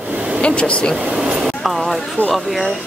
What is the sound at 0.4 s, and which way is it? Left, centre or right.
Speech, left.